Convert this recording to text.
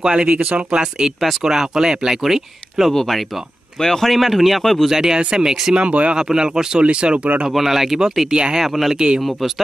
Qualification class 8 পাছ কৰাসকলে apply কৰি ল'ব পাৰিব। বয়সৰ সীমা ধুনীয়াকৈ বুজাই দিয়া হৈছে। মেক্সিমাম বয়স আপোনালোকৰ 40ৰ ওপৰত হ'ব নালাগিব, তেতিয়াহে আপোনালোকে এইসমূহ পোষ্টত।